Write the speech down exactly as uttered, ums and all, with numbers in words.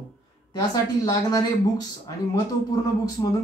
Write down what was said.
त्यासाठी लागणारे बुक्स आणि महत्त्वपूर्ण बुक्समधून.